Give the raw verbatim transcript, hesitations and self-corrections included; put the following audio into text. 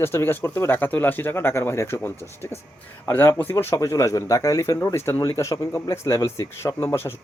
চার্জটা বিকাশ করতে হবে। ঢাকাতে হলে আশি টাকা, ঢাকার বাইরে একশো পঞ্চাশ, ঠিক আছে? আর যারা পসিবল শপে চলে আসবেন, Dhaka elephant road, eastern Mallika shopping complex, level six, shop number সাতষট্টি।